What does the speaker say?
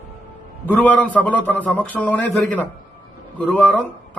గురువారం సభలో తన సమక్షంలోనే జరిగిన గురువారం.